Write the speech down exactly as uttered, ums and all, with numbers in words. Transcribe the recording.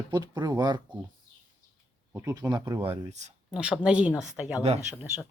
Під приварку. Отут вона приварюється. Ну, щоб надійно стояла, Да. не щоб не шаталася.